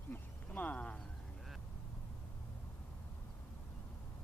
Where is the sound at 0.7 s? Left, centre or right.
Centre.